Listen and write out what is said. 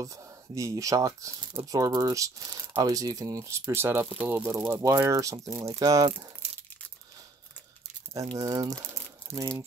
The shock absorbers. Obviously, you can spruce that up with a little bit of lead wire, something like that. And then the main